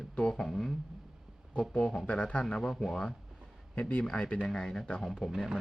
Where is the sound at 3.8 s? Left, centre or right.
Left; by 4.8 s centre.